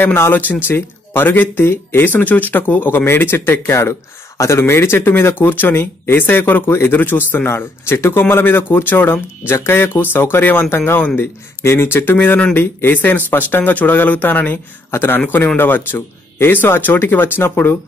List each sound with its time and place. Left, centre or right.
0.0 s speech: left